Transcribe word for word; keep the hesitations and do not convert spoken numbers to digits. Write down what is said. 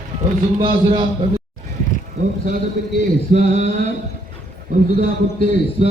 ఓం శుంభాసుర ఓం సాధమిన్యే స్వాహ. ఓం సుధామూర్తే స్వాహ.